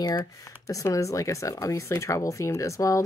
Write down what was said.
This one is, like I said, obviously travel themed as well.